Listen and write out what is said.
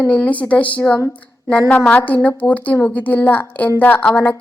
ನಿಲ್ಲಿಸಿದ ಶಿವಂ, ನನ್ನ ಮಾತಿನ್ನೂ ಪೂರ್ತಿ ಮುಗಿದಿಲ್ಲ ಎಂದ. ಅವನ.